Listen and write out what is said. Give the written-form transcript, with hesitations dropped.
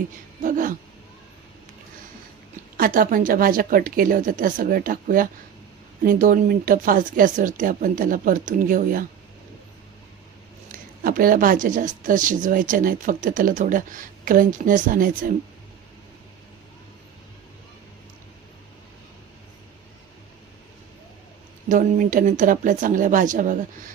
बघा, आता आपण ज्या भाज्या कट केल्या होत्या त्या सगळ्या टाकूया आणि 2 मिनटं फास्ट गॅसवरती आपण त्याला परतून घेऊया. आपल्याला भाज्या जास्त शिजवायच्या नाहीत, फक्त त्याला थोडा क्रंचनेस आणायचा आहे. 2 मिनटानंतर आपल्या चांगल्या भाज्या बघा.